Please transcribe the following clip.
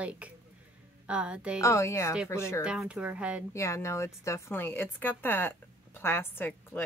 Like, they Oh, yeah, for sure. stapled it down to her head. Yeah, no, it's definitely, it's got that plastic,